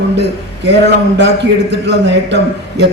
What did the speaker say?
കൊണ്ട് കേരളം ഉണ്ടാക്കിയെടുത്തിട്ടുള്ള നേട്ടം.